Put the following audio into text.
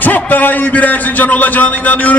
Çok daha iyi bir Erzincan olacağına inanıyorum.